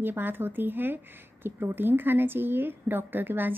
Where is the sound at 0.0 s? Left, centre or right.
Right.